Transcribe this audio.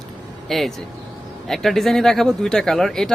এই যে একটা ডিজাইনই দেখাবো, দুইটা কালার। এটা।